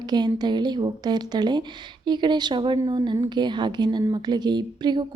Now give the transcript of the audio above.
ಅಂತ ಹೇಳಿ ಹೋಗ್ತಾ ಇರ್ತಾಳೆ. ಈ ಕಡೆ ಶ್ರವಣ್ಣು ನನಗೆ ಹಾಗೆ ನನ್ನ ಮಕ್ಕಳಿಗೆ ಇಬ್ಬರಿಗೂ.